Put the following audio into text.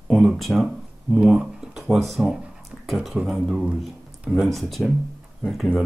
On obtient moins 392 27e avec une valeur.